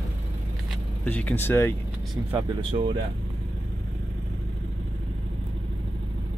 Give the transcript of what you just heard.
As you can see, it's in fabulous order.